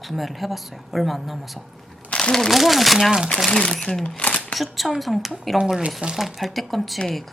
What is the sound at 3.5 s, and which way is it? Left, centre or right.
Speech, centre.